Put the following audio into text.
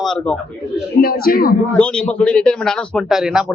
இருக்கும். இந்த வருஷம் Dhoni MS Dhoni retirement announce பண்ணிட்டாரு, என்ன?